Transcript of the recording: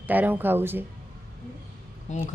તારે શું ખાવું છે? હું.